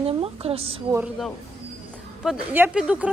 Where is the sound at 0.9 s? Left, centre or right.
Centre.